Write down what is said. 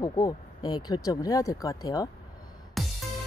보고 결정을 해야 될 것 같아요.